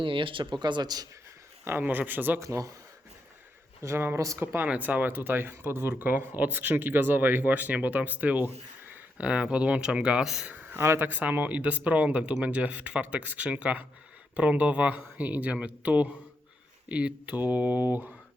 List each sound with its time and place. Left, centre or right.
0.5 s speech: right
1.6 s speech: right
2.4 s speech: right
3.8 s speech: right; by 10.5 s centre
10.5 s a sound: right
10.8 s speech: right